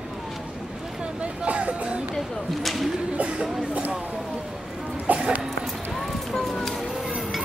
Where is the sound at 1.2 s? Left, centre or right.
Right.